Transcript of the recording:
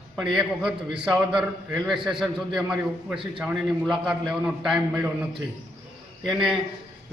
પણ એક વખત વિસાવદર રેલવે સ્ટેશન સુધી અમારી ઉપવસી છાવણીની મુલાકાત લેવાનો ટાઈમ મળ્યો નથી. એને.